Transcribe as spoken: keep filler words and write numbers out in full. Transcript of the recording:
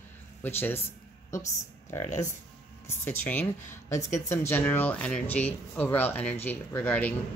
which is, oops, there it is, the citrine. Let's get some general energy, overall energy regarding